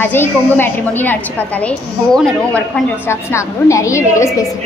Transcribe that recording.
அஜய் கொங்கு மேட்ரிமோனின்னு அடிச்சு பார்த்தாலே எங்கள் ஓனரும் ஒர்க் பண்ணுற ஸ்டாஃப்ஸ் நாங்களும் நிறைய வீடியோஸ் பேசிட்டு.